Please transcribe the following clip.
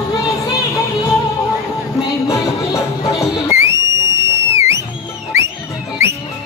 मैं।